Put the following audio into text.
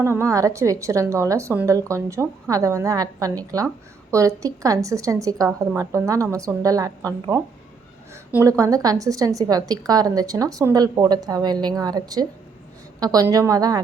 நம்ம அரைச்சி வச்சுருந்தோம்ல சுண்டல் கொஞ்சம், அதை வந்து ஆட் பண்ணிக்கலாம். ஒரு திக் கன்சிஸ்டன்சிக்காக மட்டும்தான் நம்ம சுண்டல் ஆட் பண்ணுறோம். உங்களுக்கு வந்து கன்சிஸ்டன்சி திக்காக இருந்துச்சுன்னா சுண்டல் போட தேவையில்லைங்க. அரைச்சி நான் கொஞ்சமாக தான் ஆட்.